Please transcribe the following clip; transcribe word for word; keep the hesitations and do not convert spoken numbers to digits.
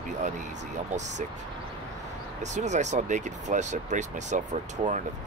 Me uneasy, almost sick. As soon as I saw naked flesh, I braced myself for a torrent of